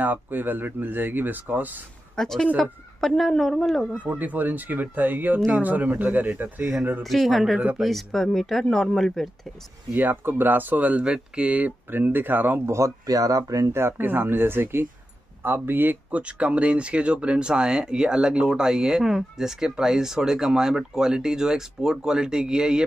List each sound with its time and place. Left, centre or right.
0.0 s speech: right
2.1 s speech: centre
4.0 s speech: right
7.0 s speech: centre
9.9 s speech: right
11.9 s speech: right
12.6 s speech: right
13.6 s speech: right
16.1 s speech: right